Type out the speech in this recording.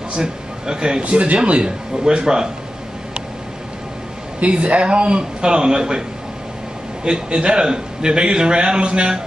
Okay. She's a gym leader. Where's Brock? He's at home. Hold on, wait, wait. Is that a? They're using real animals now?